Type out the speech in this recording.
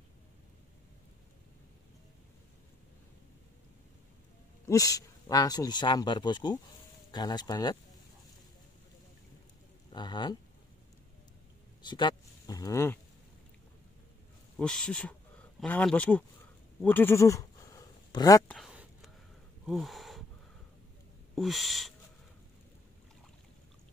Wis, langsung disambar bosku. Ganas banget. Tahan. Sikat. Wus, melawan bosku. Waduh, waduh, berat. Us.